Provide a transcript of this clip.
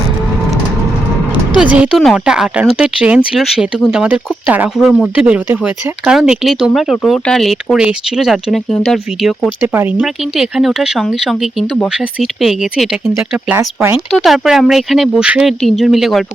তো যেহেতু 9:58-তে ট্রেন ছিল, সেহেতু কিন্তু আমাদের খুব তাড়াহুড়োর মধ্যে বেরোতে হয়েছে, কারণ দেখলেই তোমরা টোটোটা লেট করে এসেছিল, যার জন্য কিন্তু আর ভিডিও করতে পারিনি। আমরা কিন্তু এখানে ওঠার সঙ্গে সঙ্গে কিন্তু বসার সিট পেয়ে গেছি, এটা কিন্তু একটা প্লাস পয়েন্ট। তো তারপরে আমরা এখানে বসে তিনজন মিলে গল্প।